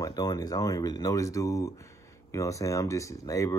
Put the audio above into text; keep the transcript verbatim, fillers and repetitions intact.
I doing this? I don't even really know this dude. You know what I'm saying? I'm just his neighbor.